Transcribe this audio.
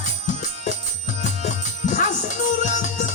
খাসনুরের।